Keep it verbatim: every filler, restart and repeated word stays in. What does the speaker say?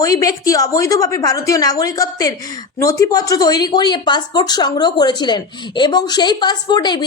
ওই ব্যক্তি অবৈধভাবে ভারতীয় নাগরিকত্বের নথিপত্র তৈরি করিয়ে পাসপোর্ট সংগ্রহ করেছিলেন এবং সেই পাসপোর্টে।